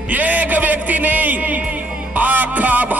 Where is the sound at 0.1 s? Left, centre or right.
Right.